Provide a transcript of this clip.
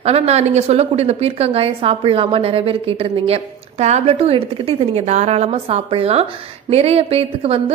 ஆனால் நான் நீங்கள் சொல்லக்கூடிய இந்த பீர்க்கங்காயை சாப்பிடலாமா நிறைய பேர் கேட்டிருந்தீங்க. டேப்லெட்டும் எடுத்துக்கிட்டு இதை நீங்கள் தாராளமாக சாப்பிடலாம். நிறைய பேர்த்துக்கு வந்து